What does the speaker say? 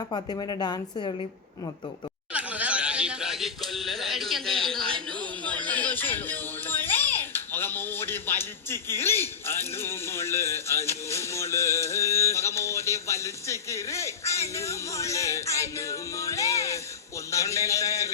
ഫാത്തിമയുടെ ഡാൻസ് കളി മൊത്തം. മുഖമൂടി വലിച്ചു കീറി. അനുമോള്, അനുമോള്. മുഖമൂടി വലിച്ചു കീറി. അനുമോള്, അനുമോള്. ഒന്നാം.